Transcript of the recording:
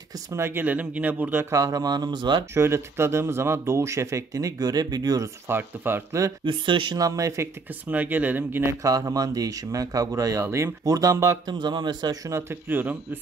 Kısmına gelelim. Yine burada kahramanımız var. Şöyle tıkladığımız zaman doğuş efektini görebiliyoruz farklı farklı. Üste ışınlanma efekti kısmına gelelim. Yine kahraman değişim. Ben Kagura'yı alayım. Buradan baktığım zaman mesela şuna tıklıyorum.